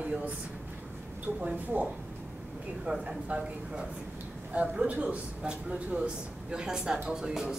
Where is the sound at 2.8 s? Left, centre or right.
Centre.